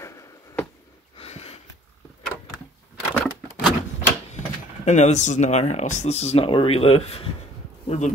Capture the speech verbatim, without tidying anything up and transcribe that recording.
And no, this is not our house. This is not where we live. We're living.